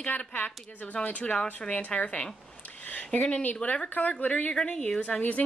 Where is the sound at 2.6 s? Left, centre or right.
Left.